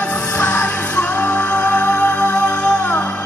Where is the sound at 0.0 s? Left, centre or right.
Left.